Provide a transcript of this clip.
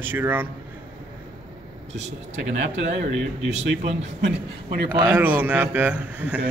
Shoot around. Just take a nap today, or do you sleep when you're playing? I had a little nap, yeah. Okay.